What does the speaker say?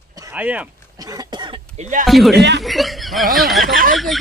હા, એમ. એટલે. હા, આ તો કઈ.